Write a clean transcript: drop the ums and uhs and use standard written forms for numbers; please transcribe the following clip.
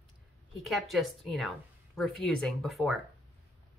He kept just, you know, refusing before.